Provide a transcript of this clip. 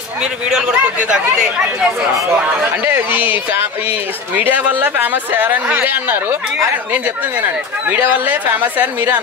మీరు వీడియోలు కూడా కొద్దిగా తగ్గితే. అంటే ఈ మీడియా వల్ల ఫేమస్ అయ్యారని మీరే అన్నారు. నేను చెప్తుంది వినండి, మీడియా వల్లే ఫేమస్ అయ్యారని మీరే.